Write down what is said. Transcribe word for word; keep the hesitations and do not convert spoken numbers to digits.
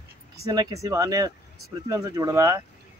किसी न किसी बहाने स्मृतिवन से जुड़ रहा है।